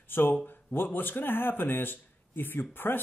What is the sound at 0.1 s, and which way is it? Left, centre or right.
Speech, left.